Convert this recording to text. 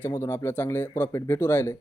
त्याच्यामधून आपल्याला चांगले प्रॉफिट भेटू राहिले.